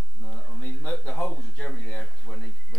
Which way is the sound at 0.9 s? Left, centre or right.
Centre.